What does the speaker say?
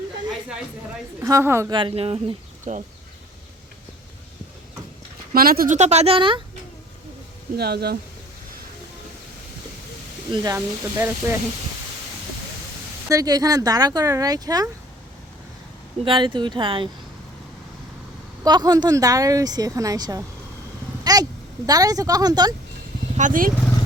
হ্যাঁ হ্যাঁ, গাড়ি নেওয়া নেই, চল। মানে তো জুতা পা দেও না, যাও যাও যা, আমি তো বেরো করে আসি। তাদেরকে এখানে দাঁড়া করে রাখা গাড়িতে উঠাই। কখন তখন দাঁড়ায় রয়েছি এখানে আইসা। এই দাঁড়াইছে কখন তখন হাজির।